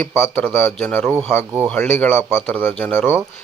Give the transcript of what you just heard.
ಪಾತ್ರದ ಜನರು ಹಾಗೂ ಹಳ್ಳಿಗಳ ಪಾತ್ರದ ಜನರು.